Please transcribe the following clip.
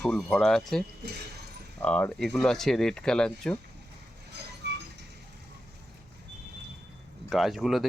ফুল ভরা আছে। আর এগুলো আছে রেড ক্যালাঞ্চো। গাছগুলো।